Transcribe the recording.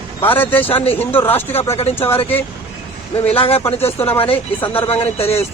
భారతదేశాన్ని హిందూ రాష్ట్రంగా ప్రకటించే వారికి మేము ఇలాగే పనిచేస్తున్నామని ఈ సందర్భంగా నేను తెలియజేస్తున్నాం.